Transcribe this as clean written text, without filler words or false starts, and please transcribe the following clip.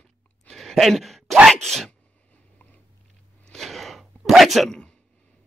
In Great Britain.